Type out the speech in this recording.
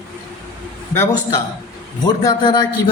ব্যবস্থা, ভোটদাতারা।